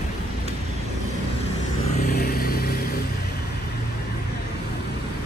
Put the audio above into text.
(no speech)